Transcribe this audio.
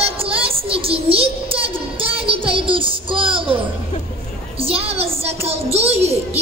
Первоклассники никогда не пойдут в школу. Я вас заколдую.